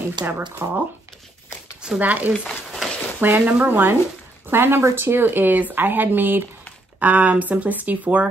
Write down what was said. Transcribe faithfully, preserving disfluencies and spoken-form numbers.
A fabric haul. So that is plan number one. Plan number two is I had made um, Simplicity four.